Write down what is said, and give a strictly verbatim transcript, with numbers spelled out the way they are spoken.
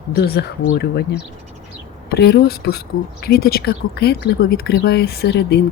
до захворювання. При розпуску квіточка кокетливо відкриває серединку.